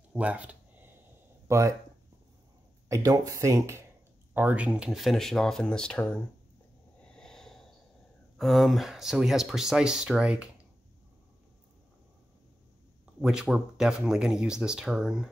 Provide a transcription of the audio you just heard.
left. But I don't think Argeon can finish it off in this turn. So he has Precise Strike, which we're definitely going to use this turn.